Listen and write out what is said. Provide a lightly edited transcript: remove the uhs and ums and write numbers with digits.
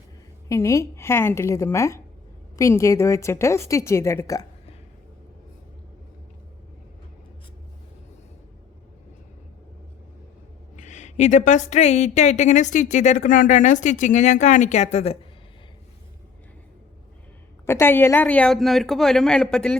ഇനി ഹാൻഡിൽ ഇതുമേ പിൻ ചെയ്ത് വെച്ചിട്ട് സ്റ്റിച്ച് ചെയ്തെടുക്കുക. ഇതിപ്പോൾ സ്ട്രെയിറ്റ് ആയിട്ട് ഇങ്ങനെ സ്റ്റിച്ച് ചെയ്തെടുക്കണോണ്ടാണ് സ്റ്റിച്ചിങ് ഞാൻ കാണിക്കാത്തത്. ഇപ്പോൾ തയ്യൽ അറിയാവുന്നവർക്ക് പോലും എളുപ്പത്തിൽ